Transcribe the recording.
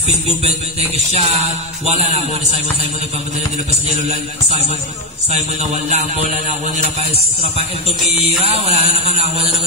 Spin move and take a shot. Wala na ako ni Simon. Simon nagmamadali, nilabas sa yellow line. Simon. Simon na wala ang bola na ako ni Rafael. Rafael tumira. Wala na naman. Nakuha na naman.